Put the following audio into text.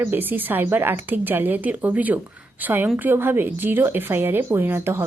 বেশি সাইবার আর্থিক জালিয়াতির অভিযোগ স্বয়ংক্রিয়ভাবে জিরো এফআইআরে পরিণত হবে।